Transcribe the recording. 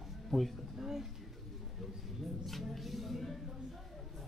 Oui.